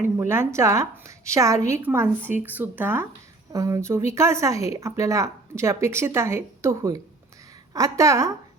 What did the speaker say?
आणि मुलांचा शारीरिक, मानसिकसुद्धा जो विकास आहे, आपल्याला जे अपेक्षित आहे तो होईल. आता.